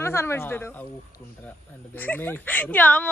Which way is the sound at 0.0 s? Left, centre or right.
Centre.